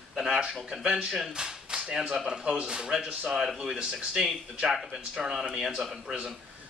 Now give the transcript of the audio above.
The National Convention, stands up and opposes the regicide of Louis XVI. The Jacobins turn on him, he ends up in prison.